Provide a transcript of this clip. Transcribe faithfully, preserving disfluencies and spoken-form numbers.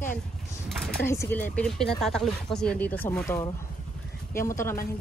Tricycle, pin- pinatataklob ko kasi yun dito sa motor. Yung motor naman hindi.